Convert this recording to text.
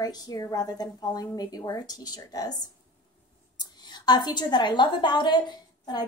Right here rather than falling maybe where a t-shirt does. A feature that I love about it that I